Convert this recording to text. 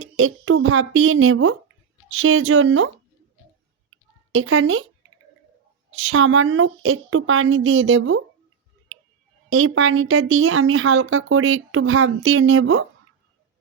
একটু ভাপিয়ে নেব, সেজন্য এখানে সামান্য একটু পানি দিয়ে দেব। এই পানিটা দিয়ে আমি হালকা করে একটু ভাপ দিয়ে নেব।